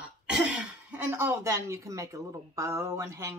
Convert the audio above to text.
And oh, then you can make a little bow and hang